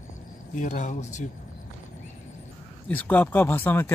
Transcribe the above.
ये रहा उस जीप। इसको आपका भाषा में क्या?